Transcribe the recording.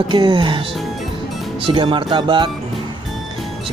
Oke, siga martabak.